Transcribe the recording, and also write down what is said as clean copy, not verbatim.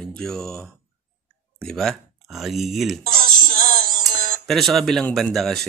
Medyo, di ba? Nakakagigil. Pero sa kabilang banda kasi,